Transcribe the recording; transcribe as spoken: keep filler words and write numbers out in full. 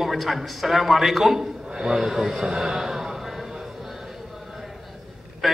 One more time. Assalamu alaikum. Waalaikumsalam.